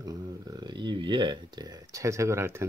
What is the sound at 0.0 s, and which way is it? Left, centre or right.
Speech, centre.